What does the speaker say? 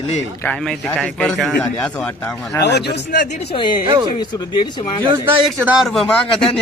काय माहिती काय काय काय परिस्थिती झाली असं वाटतं आम्हाला. हा ना, ज्यूस ना 150, 120 रुपये, 150. ज्यूस ना 110 रुपये मागा त्यांनी.